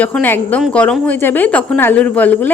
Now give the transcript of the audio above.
যখন একদম গরম হয়ে যাবে তখন আলুর বলগুলো।